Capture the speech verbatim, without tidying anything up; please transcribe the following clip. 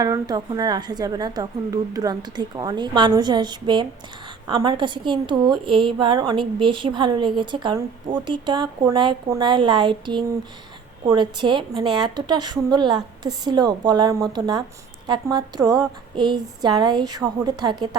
কারণ তখন আর আসা যাবে না, তখন দূর দূরান্ত থেকে অনেক মানুষ আসবে। আমার কাছে কিন্তু এইবার অনেক বেশি ভালো লেগেছে, কারণ প্রতিটা কোনায় কোনায় লাইটিং করেছে, মানে এতটা সুন্দর লাগতেছিল বলার মতো না। একমাত্র এই যারা এই শহরে থাকে।